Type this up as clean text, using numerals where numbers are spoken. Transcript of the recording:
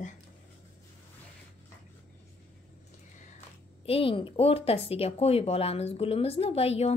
Eng o'rtasiga qo'yib olamiz gulimizni va yon.